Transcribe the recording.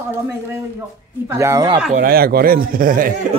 Solo me veo yo. Y para ya va por allá corriendo.